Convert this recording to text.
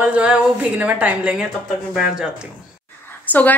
जो है वो भीगने में टाइम लेंगे, तब तक मैं बैठ जाती हूँ। सो